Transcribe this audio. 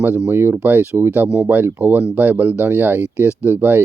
મયુરભાઈ સુવિધા મોબાઈલ, ભવનભાઈ બલદાણિયા, હિતેશભાઈ.